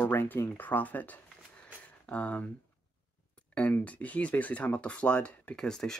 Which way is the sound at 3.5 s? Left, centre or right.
Centre.